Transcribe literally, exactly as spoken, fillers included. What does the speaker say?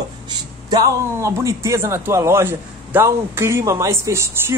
Dá uma boniteza na tua loja, dá um clima mais festivo.